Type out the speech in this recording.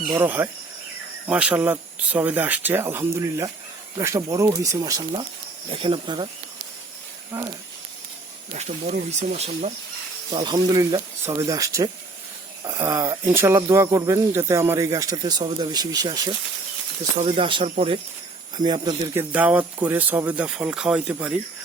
বড় হয় মাশাল্লাহ। সবেদা আসছে আলহামদুলিল্লাহ, গাছটা বড় হয়েছে মাশাল্লাহ। দেখেন আপনারা, হ্যাঁ গাছটা বড় হয়েছে মাশাল্লাহ। তো আলহামদুলিল্লাহ সবেদা আসছে। ইনশাল্লাহ দোয়া করবেন যাতে আমার এই গাছটাতে সবেদা বেশি বেশি আসে। যাতে সবেদা আসার পরে আমি আপনাদেরকে দাওয়াত করে সবেদা ফল খাওয়াইতে পারি।